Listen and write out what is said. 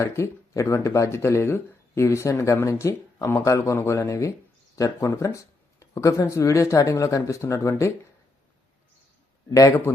వారికి ఎటువంటి బాధ్యత లేదు. ఈ విషయాన్ని గమనించి అమ్మకాలు కొనుగోలు అనేవి జరుపుకోండి friends. Okay friends, video స్టార్టింగ్లో కనిపిస్తున్నటువంటి డేగ.